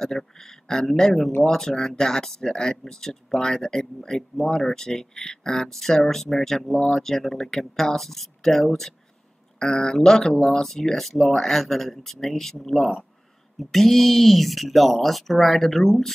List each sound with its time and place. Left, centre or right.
0.0 s speech: centre